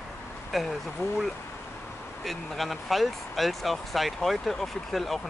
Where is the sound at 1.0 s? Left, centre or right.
Left.